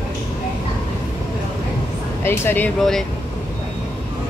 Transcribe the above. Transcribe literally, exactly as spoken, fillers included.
At least I didn't roll it.